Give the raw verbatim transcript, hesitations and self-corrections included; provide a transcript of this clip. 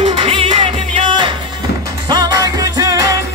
Yiğidim yar, sana gücün.